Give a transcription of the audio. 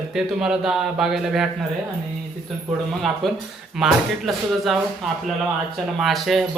ते तुम्हाला बघायला भेटणार आहे. आणि तिथून पुढं मग आपण मार्केटला सुद्धा जाऊ. आपल्याला आजच्याला मासे.